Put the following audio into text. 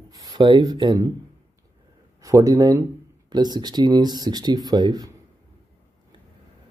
5n, 49 plus 16 is 65.